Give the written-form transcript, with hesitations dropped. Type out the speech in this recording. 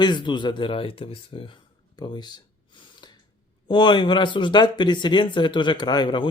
Пизду задираєте ви свою повыше. Ой, осуждать переселенцев — это уже край, врагу.